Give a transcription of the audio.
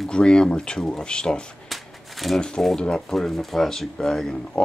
gram or two of stuff, and then fold it up, put it in a plastic bag, and